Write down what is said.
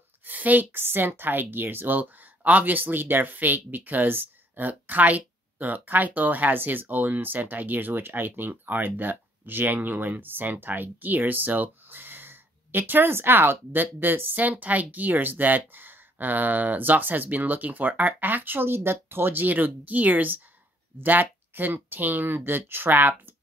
Fake Sentai gears. Well, obviously they're fake because Kaito has his own Sentai gears, which I think are the genuine Sentai gears. So it turns out that the Sentai gears that Zox has been looking for are actually the Tojiru gears that contain the trapped